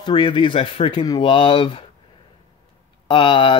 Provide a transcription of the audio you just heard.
Three of these I freaking love.